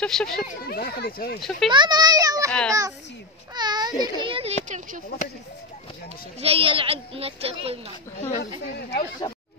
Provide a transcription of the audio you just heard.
شوف شوف شوف شوفي. ماما هي واحدة. هذيك هي اللي تنشوف جاية لعندنا تاكلنا.